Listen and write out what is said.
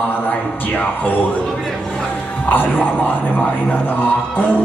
Rækjahol. Alva.